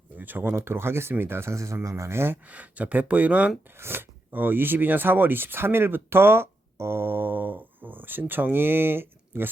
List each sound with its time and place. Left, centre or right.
0.2 s speech: right
2.5 s speech: right
3.8 s speech: right